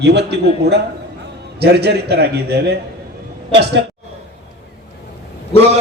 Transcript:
ಇವತ್ತಿಗೂ ಕೂಡ ಜರ್ಜರಿತರಾಗಿದ್ದೇವೆ. ಕಷ್ಟ.